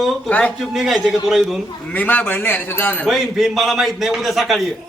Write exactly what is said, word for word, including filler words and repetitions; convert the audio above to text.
तू काय? गपचूप निघायचे का तुला इथून? मी माझ्या बहीण नाही जाणार. बहीण फिन मला माहित नाही, उद्या सकाळी ये.